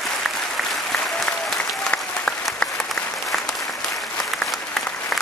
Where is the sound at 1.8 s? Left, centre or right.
Centre.